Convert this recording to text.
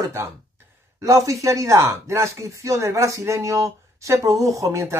La oficialidad de la inscripción del brasileño se produjo mientras